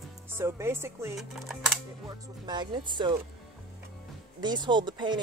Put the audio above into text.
So basically, it works with magnets. So these hold the painting.